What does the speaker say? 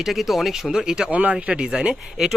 এটা কিন্তু অনেক সুন্দর, এটা অন্য আরেকটা ডিজাইনে, এটা।